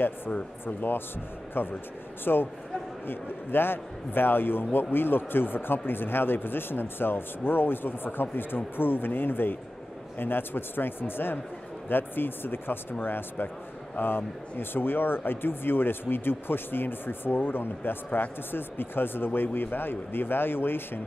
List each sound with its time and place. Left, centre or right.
0.3 s speech: left
1.5 s a man's voice: left
2.3 s speech: left
3.1 s a man's voice: left